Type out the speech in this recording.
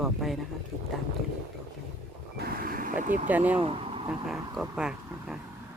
ต่อไปนะคะ ติดตามตัวเลขต่อไป ประทีป Channel นะคะ ก็ฝากนะคะ